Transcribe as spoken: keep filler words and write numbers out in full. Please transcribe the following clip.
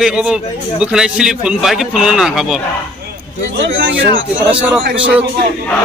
Obo bwkhanai slip phun bai ke phununa nangkha bo. Chwng Tiprasa rok bwswk.